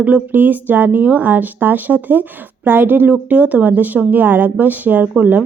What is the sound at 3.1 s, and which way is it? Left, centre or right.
A woman's voice, right.